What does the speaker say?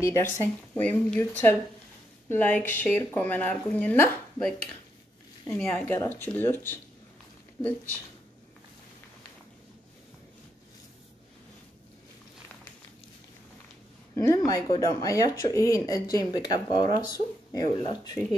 እንዲደርሰኝ ወይም YouTube like፣ share፣ comment አድርጉኝና በቃ እኔ የሀገራችሁ ልጆች ልጅ ምንም አይጎዳም። አያችሁ፣ ይሄን እጄን ብቀባው ራሱ ይኸውላችሁ ይሄ።